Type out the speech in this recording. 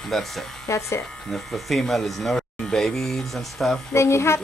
That's it. That's it. And if the female is nursing babies and stuff, then you have